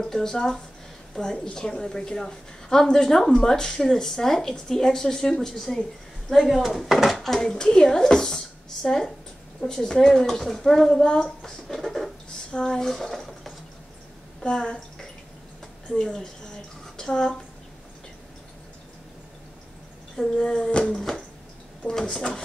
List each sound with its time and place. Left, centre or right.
0.0 s a woman's voice: centre
12.4 s speech: centre
14.4 s a woman's voice: left
20.2 s a woman's voice: centre
21.9 s a woman's voice: centre